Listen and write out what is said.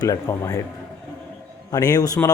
Platform आहेत. आणि हे उस्मानाबाद.